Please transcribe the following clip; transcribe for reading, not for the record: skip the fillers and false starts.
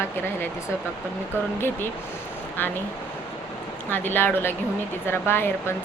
बाकी राहिला ते स्वयंपाक पण मी करून घेते. आणि आधी लाडूला घेऊन येते जरा बाहेर पण.